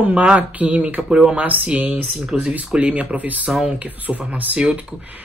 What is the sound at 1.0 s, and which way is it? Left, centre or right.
Speech, centre.